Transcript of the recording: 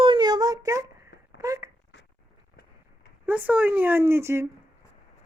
Oynuyor bak gel. Bak. Nasıl oynuyor anneciğim?